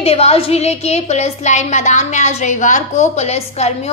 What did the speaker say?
देवास जिले के police line मैदान में आज रविवार को पुलिस कर्मियों।